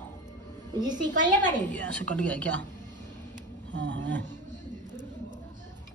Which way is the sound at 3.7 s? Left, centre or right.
Right.